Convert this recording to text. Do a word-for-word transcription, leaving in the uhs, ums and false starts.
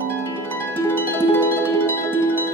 (no speech)